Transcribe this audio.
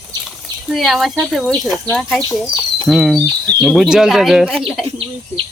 তুই আমার সাথে বসছিস না খাইতে? বুঝ। লাইন বুঝছি।